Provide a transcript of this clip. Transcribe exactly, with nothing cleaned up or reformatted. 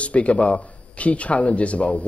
Speak about key challenges about.